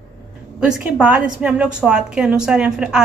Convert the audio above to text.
उसके बाद इसमें हम लोग स्वाद के अनुसार या फिर